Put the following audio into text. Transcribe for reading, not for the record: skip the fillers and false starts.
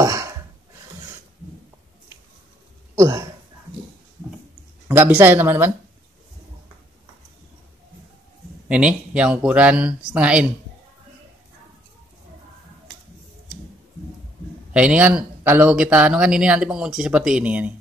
Nggak bisa ya teman-teman. Ini yang ukuran setengah in. Nah ini kan kalau kita anu kan ini nanti mengunci seperti ini.